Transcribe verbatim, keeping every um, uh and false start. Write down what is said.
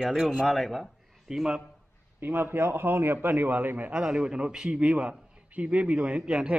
ဒီဟာလေးကိုမလိုက်ပါ။ဒီမှာဒီမှာဖယောင်းအဟောင်းတွေကပတ်နေပါလိမ့်မယ်အဲ့ဒါလေးကိုကျွန်တော်ဖြီးပေးပါ။ဖြီးပေးပြီးတော့ရင်ပြန်ထည့်။